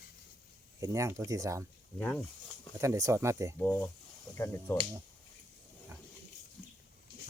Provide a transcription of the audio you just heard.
เห็นย่างตัวที่สาม ยัง แล้วท่านได้สอดมาเตะ บ่ท่านได้สด